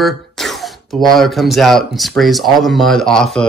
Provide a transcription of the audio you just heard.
The water comes out and sprays all the mud off of.